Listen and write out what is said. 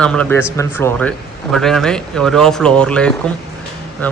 നമ്മളെ basement floor. ഇവിടെയാണ് ഓരോ ഫ്ലോറിലേക്കും.